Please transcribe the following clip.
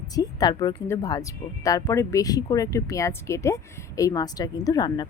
তারপরে কিন্তু ভাজবো। তারপরে বেশি করে একটু পেঁয়াজ কেটে এই মাছটা কিন্তু রান্না।